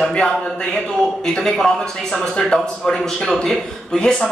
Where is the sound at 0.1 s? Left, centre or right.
Centre.